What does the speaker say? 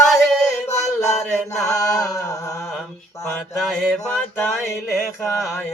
সাহেব আল্লাহর নাম, পাতায় পাতায় লেখা।